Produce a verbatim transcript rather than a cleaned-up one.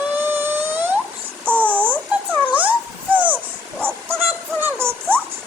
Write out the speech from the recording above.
এই তো চলে এসেছি, দেখতে পাচ্ছি না, দেখি।